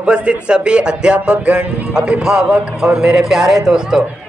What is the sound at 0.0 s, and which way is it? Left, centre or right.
A man's voice, right.